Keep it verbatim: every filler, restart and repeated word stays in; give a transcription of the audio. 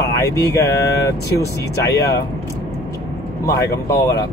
大啲嘅超市仔啊，咁啊係咁多噶啦。